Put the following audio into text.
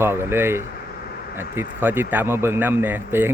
พ่อก็เลย ขอติดตามมาเบิ่งนำแหน่ เป็น